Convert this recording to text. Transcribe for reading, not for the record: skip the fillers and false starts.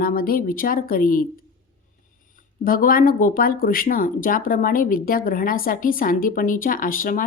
मनामध्ये विचार करीत. भगवान गोपाल कृष्ण ज्याप्रमाणे विद्याग्रहणासाठी सांदीपनीच्या आश्रमात.